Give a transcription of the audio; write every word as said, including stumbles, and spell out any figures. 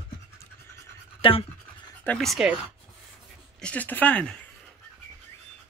Down. Don't be scared. It's just a fan.